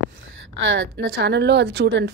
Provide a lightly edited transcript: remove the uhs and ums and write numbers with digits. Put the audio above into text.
నా ఛానల్లో అది చూడండి.